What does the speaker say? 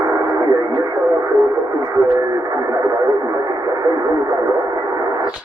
Jeszcze raz powtórz twój znak, 26 Zulu Tango.